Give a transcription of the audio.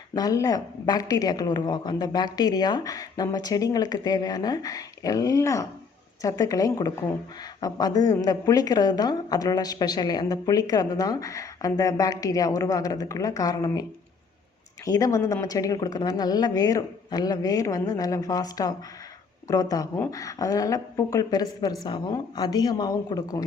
நல்ல பாக்டீரியாக்கள் உருவாகும். அந்த பாக்டீரியா நம்ம செடிங்களுக்கு தேவையான எல்லா சத்துக்களையும் கொடுக்கும். அது இந்த புளிக்கிறது தான் அதில் உள்ள ஸ்பெஷலே. அந்த புளிக்கிறது தான் அந்த பாக்டீரியா உருவாகிறதுக்குள்ள காரணமே. இதை வந்து நம்ம செடிகள் கொடுக்குறதுனால நல்ல வேர் வந்து நல்ல ஃபாஸ்ட்டாக க்ரோத் ஆகும். அதனால் பூக்கள் பெருசு பெருசாகவும் அதிகமாகவும் கொடுக்கும்.